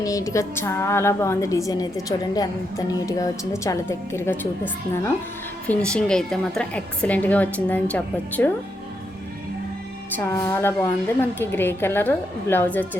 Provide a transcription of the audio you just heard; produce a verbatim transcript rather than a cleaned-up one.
నీట్గా చాలా బాగుంది డిజైన్ అయితే. చూడండి ఎంత నీట్గా వచ్చిందో, చాలా దగ్గరగా చూపిస్తున్నాను. ఫినిషింగ్ అయితే మాత్రం ఎక్సలెంట్గా వచ్చిందని చెప్పొచ్చు. చాలా బాగుంది. మనకి grey colour blouse వచ్చేసి.